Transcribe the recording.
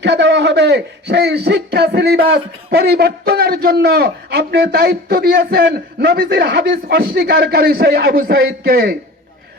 দেওয়া হবে, সেই শিক্ষা সিলেবাস পরিবর্তনের জন্য আপনি দায়িত্ব দিয়েছেন নবীজির হাদিস অস্বীকারী সেই আবু সাঈদকে।